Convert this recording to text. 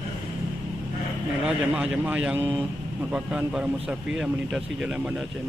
Inilah jemaah-jemaah yang merupakan para musafir yang melintasi Jalan Banda Aceh.